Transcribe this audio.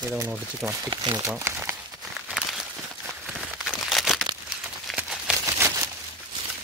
இதை ஒன்று ஒடிச்சிக்கலாம், ஃபிக்ஸ் பண்ணிக்கலாம்.